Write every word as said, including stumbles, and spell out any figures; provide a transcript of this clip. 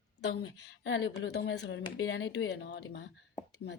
သုံးမယ်အဲ့ဒါလေးဘယ်လိုသုံးမလဲဆိုတော့ဒီမှာပေတံလေးတွေ့ရနော်ဒီမှာဒီမှာ။